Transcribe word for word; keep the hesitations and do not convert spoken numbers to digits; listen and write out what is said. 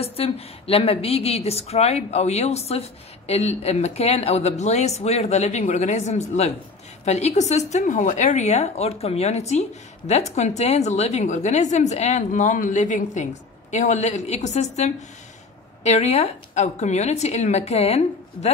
Ecosystem لما بيجي describe أو يوصف المكان أو the place where the living organisms live. فال ecosystem هو area or community that contains living organisms and non-living things. إيه هو ال ecosystem؟ Area أو community، المكان. That.